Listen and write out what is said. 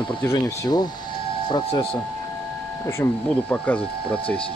На протяжении всего процесса. В общем, буду показывать в процессе.